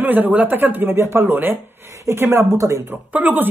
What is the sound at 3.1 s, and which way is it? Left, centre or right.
Speech, right.